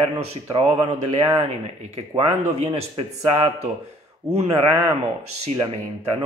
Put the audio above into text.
Si trovano delle anime e che quando viene spezzato un ramo si lamentano.